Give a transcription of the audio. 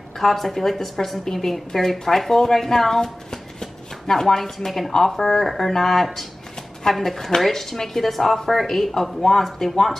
Cups, I feel like this person's being very, very prideful right now, not wanting to make an offer or not having the courage to make you this offer. Eight of Wands, but they want